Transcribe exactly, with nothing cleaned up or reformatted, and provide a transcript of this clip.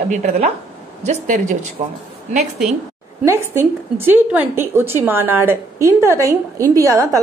அப்படின்றதெல்லாம் ஜஸ்ட் தெரிஞ்சு வச்சுக்கோங்க. Next thing next thing G twenty உச்சி மாநாடு. இந்த டைம் இந்தியா தான்.